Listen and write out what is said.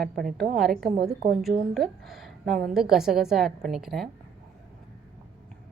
Add பண்ணிட்டோம். அரைக்கும் போது கொஞ்சோண்டு நான் வந்து கசகசா ஆட் பண்ணிக்கிறேன்.